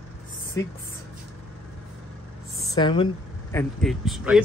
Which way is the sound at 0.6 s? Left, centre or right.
Centre.